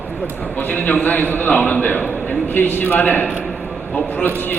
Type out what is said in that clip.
보시는 영상에서도 나오는데요. MKC만의 어프로치.